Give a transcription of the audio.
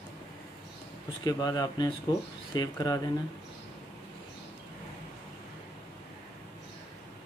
उसके बाद आपने इसको सेव करा देना है।